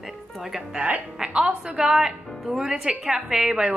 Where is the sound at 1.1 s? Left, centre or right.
Centre.